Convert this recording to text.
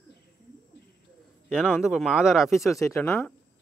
ஏன்னா வந்து இப்போ ஆதார் அஃபிஷியல் சைட்லனா.